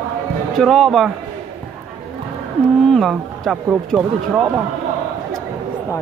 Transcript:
ច្រកបាទ បាទ ចាប់គ្របជាប់ទៅច្រកបាទ។